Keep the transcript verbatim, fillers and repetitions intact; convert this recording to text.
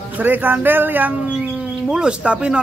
Sri Kandel yang mulus tapi non.